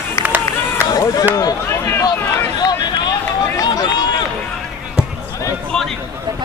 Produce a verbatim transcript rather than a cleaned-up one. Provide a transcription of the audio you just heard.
Leute!